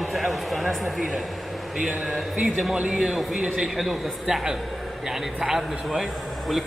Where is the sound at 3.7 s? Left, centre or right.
Centre.